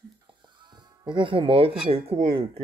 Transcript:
아까 그 머리카락 이렇게 보여.